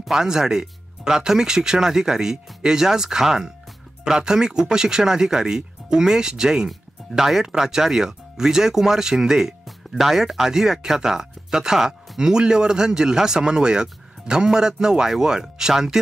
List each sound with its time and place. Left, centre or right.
0.1 s speech: centre
7.1 s speech: centre
9.7 s speech: centre